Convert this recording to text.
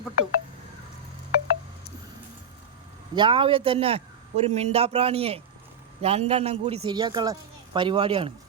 പെട്ടു. രാവിലെ തന്നെ ഒരു മിണ്ടാപ്രാണിയെ രണ്ടെണ്ണം കൂടി ശരിയാക്കാനുള്ള പരിപാടിയാണ്.